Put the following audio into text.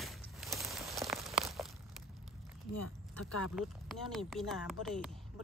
เนี่ย ถ้ากาบหลุดแนวนี้ปีหน้าบ่ได้